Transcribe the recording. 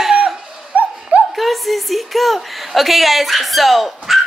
Go, Sissy, go. Okay, guys, so.